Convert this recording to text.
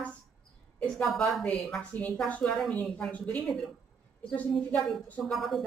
Es capaz de maximizar su área minimizando su perímetro. Esto significa que son capaces de